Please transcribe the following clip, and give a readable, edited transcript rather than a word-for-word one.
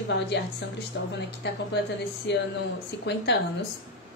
De Arte São Cristóvão, né, que está completando esse ano 50 anos.